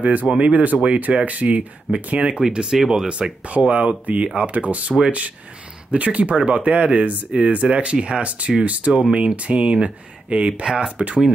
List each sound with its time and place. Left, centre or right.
0.0 s speech: right
2.1 s speech: right